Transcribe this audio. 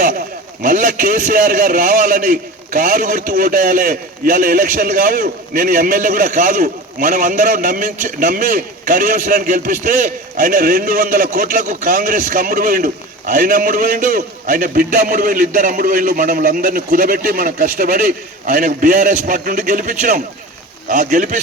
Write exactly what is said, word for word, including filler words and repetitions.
మళ్ళా కేసీఆర్ గారు రావాలని కారు గుర్తు ఓటేయాలి. ఇవాళ ఎలక్షన్లు కావు, నేను ఎమ్మెల్యే కూడా కాదు. మనం అందరం నమ్మించి నమ్మి కడియం శ్రీహరిని గెలిపిస్తే ఆయన రెండు వందల కోట్లకు కాంగ్రెస్ అమ్ముడు పోయిండు. ఆయన అమ్ముడు పోయిండు, ఆయన బిడ్డ అమ్ముడు పోయిండు, ఇద్దరు అమ్ముడు పోయిండు. మనల్ని అందరినీ కుదబెట్టి మనం కష్టపడి ఆయనకు బీఆర్ఎస్ పార్టీ నుండి గెలిపించినాం. ఆ గెలిపి.